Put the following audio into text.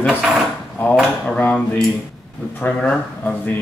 This all around the perimeter of the